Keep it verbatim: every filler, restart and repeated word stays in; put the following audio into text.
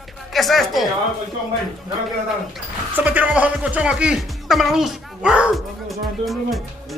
¿Qué es esto? Se metieron abajo del colchón aquí. Dame la luz.